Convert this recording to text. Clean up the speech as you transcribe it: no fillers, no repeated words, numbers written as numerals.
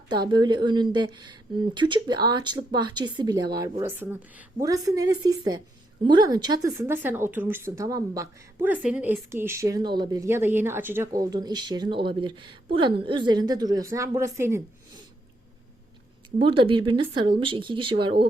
Hatta böyle önünde küçük bir ağaçlık bahçesi bile var burasının. Burası neresiyse buranın çatısında sen oturmuşsun, tamam mı? Bak, burası senin eski iş yerin olabilir ya da yeni açacak olduğun iş yerin olabilir. Buranın üzerinde duruyorsun. Yani burası senin. Burada birbirine sarılmış iki kişi var. O